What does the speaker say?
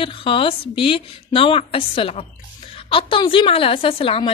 خاص بنوع السلعة. التنظيم على أساس العمل.